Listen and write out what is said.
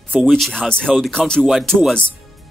for which he has held countrywide tours.